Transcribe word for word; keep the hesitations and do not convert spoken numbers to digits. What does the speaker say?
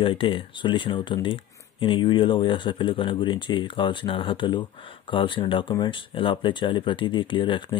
అయితే సొల్యూషన్ అవుతుంది. నేను ఈ వీడియోలో వైఎస్ఆర్ పెళ్లి కానుక గురించి కావాల్సిన అర్హతలు, కావాల్సిన డాక్యుమెంట్స్, ఎలా అప్లై చేయాలి ప్రతిదీ క్లియర్గా ఎక్స్ప్లెయిన్.